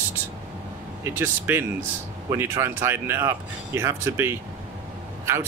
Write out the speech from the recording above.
It just spins when you try and tighten it up. You have to be out.